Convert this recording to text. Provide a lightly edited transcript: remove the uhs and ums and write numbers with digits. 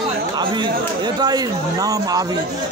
আবির, এটাই নাম আবির।